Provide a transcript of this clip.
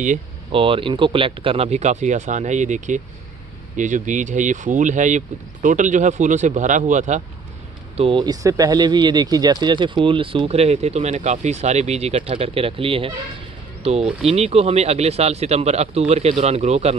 ये, और इनको कलेक्ट करना भी काफ़ी आसान है। ये देखिए, ये जो बीज है, ये फूल है, ये टोटल जो है फूलों से भरा हुआ था। तो इससे पहले भी ये देखिए, जैसे जैसे फूल सूख रहे थे तो मैंने काफ़ी सारे बीज इकट्ठा करके रख लिए हैं। तो इन्हीं को हमें अगले साल सितंबर अक्टूबर के दौरान ग्रो करना।